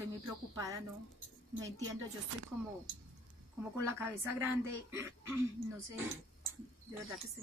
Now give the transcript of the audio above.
Estoy muy preocupada, no entiendo, yo estoy como con la cabeza grande, no sé, de verdad que estoy.